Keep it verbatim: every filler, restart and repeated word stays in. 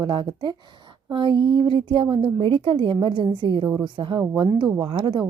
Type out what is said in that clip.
ಆಗುತ್ತೆ. ಈ ರೀತಿಯ ಒಂದು ಮೆಡಿಕಲ್ ಎಮರ್ಜೆನ್ಸಿ ಇರೋರು ಸಹ ಒಂದು ವಾರದ.